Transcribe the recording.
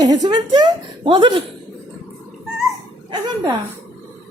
হেসে ফেলছে। এখন।